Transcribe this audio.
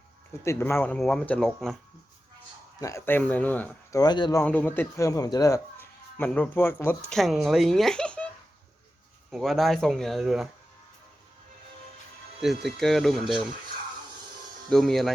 ติดไปมากกว่านั้นผมว่ามันจะรกนะ นะเต็มเลยนู่นอะแต่ว่าจะลองดูมันติดเพิ่มเผื่อมันจะได้แบบเหมือนพวกรถแข่งอะไรอย่างเงี้ย ผมก็ได้ทรงอย่างนี้ดูนะ ติดสติ๊กเกอร์ดูเหมือนเดิม ดูมีอะไร